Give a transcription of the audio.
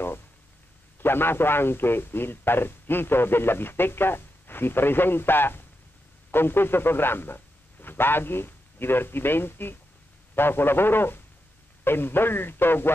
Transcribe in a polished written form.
Chiamato anche il Partito della Bistecca, si presenta con questo programma: svaghi, divertimenti, poco lavoro e molto.